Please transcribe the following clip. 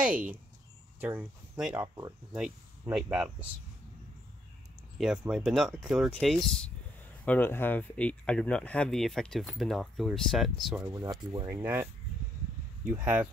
During night battles. You have my binocular case. I do not have the effective binocular set, so I will not be wearing that. You have